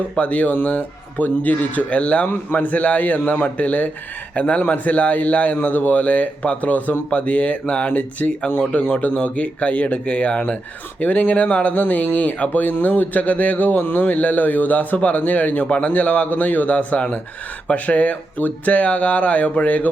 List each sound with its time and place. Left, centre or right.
0.2 s speech: left